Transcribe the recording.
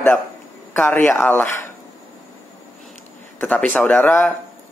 Karya Allah. Tetapi saudara,